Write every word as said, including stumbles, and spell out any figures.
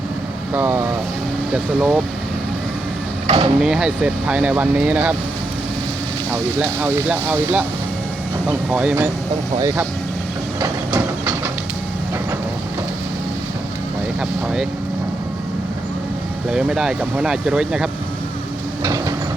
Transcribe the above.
ก็ จะ slope ตรงนี้ให้เสร็จภายในวันนี้นะครับ เอาอีกแล้ว เอาอีกแล้ว เอาอีกแล้ว ต้องถอยไหมต้องถอยครับ ถอยครับถอย เผลอไม่ได้กับหัวหน้าจรวยนะครับ